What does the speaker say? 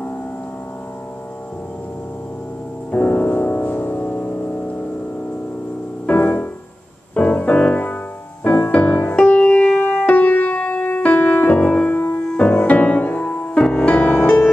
(no speech)